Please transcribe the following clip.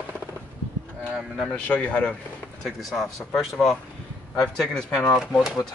And I'm going to show you how to take this off. So first of all, I've taken this panel off multiple